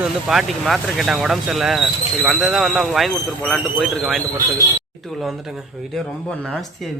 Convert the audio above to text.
வந்து பாட்டிக்கு மாத்திரை கேட்டாங்க, உடம்பு சரியில்லை. சரி வந்ததான் வந்து அவங்க வாங்கி கொடுத்துட்டு போகலான்ட்டு போயிட்டு இருக்கேன். வாங்கிட்டு போகிறதுக்கு வீட்டுக்குள்ளே வந்துட்டேங்க. வீடே ரொம்ப நாஸ்தியாக.